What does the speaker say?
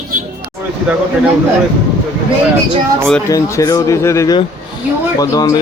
পড়েছি, দেখো ট্রেনে উঠে পড়েছি। আমাদের ট্রেন ছেড়েও দিয়েছে এদিকে বর্ধমান।